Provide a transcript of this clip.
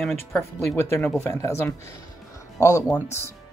Damage, preferably with their Noble Phantasm, all at once.